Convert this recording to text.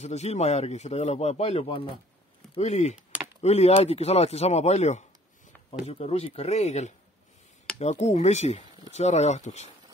Seda silma järgi, seda ei ole vaja palju panna. Õli äädikas alati sama palju, on niisugune rusikareegel. Ja kuum vesi, et see ära jahtuks.